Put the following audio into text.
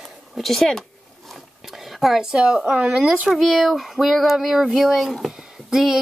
Which is him. Alright, so in this review, we are going to be reviewing the